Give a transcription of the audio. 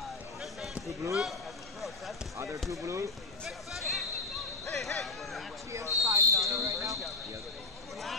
Two blue. Other two blue. We have 5-0 right now. Yep.